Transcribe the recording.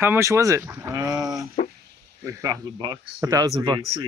How much was it? Like $1,000. $1,000.